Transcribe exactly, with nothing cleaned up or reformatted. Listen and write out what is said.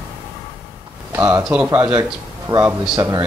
Uh, total project, probably seven or